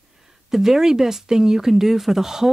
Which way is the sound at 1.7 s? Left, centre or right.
Centre.